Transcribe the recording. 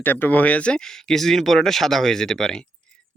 ট্যাপট্যাপা হয়ে আছে, কিছুদিন পর এটা সাদা হয়ে যেতে পারে।